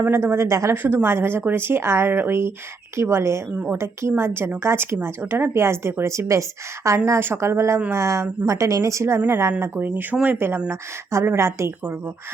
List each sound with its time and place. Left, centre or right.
0.1 s a woman's voice: right
0.8 s a woman's voice: right
9.8 s speech: right
10.7 s a woman's voice: right